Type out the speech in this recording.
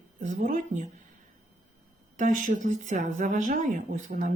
Зворотні, та, що з лиця заважає, ось вона.